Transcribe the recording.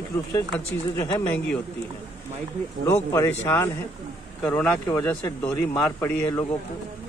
रूप से हर चीज़ें जो है महंगी होती हैं। लोग परेशान हैं, कोरोना की वजह से दोहरी मार पड़ी है लोगों को।